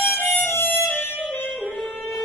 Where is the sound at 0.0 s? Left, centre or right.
Left.